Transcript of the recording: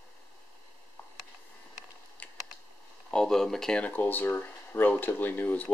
All the mechanicals are relatively new as well.